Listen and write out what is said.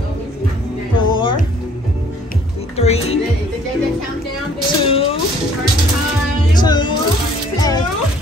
4, 3, 2, 2.